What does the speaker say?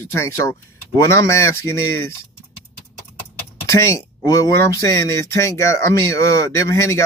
Tank. So what I'm asking is, Tank, what I'm saying is Tank got, I mean, Devin Haney got.